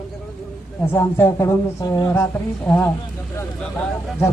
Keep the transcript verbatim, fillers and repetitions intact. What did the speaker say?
असं आमच्याकडून अ, रात्री हा.